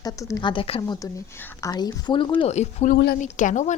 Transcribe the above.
তো না দেখার মতনই। আর এই ফুলগুলো আমি কেন